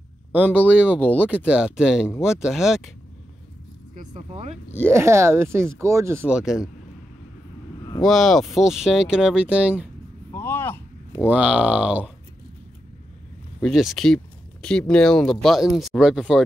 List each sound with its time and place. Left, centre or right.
0.3 s speech: centre
0.6 s speech: centre
1.3 s speech: centre
3.9 s speech: right
4.7 s speech: centre
8.0 s speech: centre
10.3 s a sound: centre
11.2 s speech: centre
13.6 s speech: centre